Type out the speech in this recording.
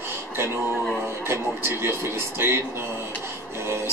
كان ممثل ديال فلسطين.